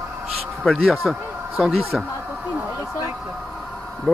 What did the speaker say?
Chut, faut pas le dire, 110. Ma copine, elle est ça.